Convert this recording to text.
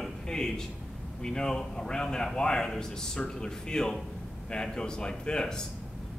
Page, we know around that wire there's this circular field that goes like this.